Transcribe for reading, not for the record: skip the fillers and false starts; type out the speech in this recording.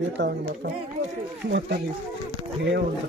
మొత్తం. మొత్తం ఏముంది.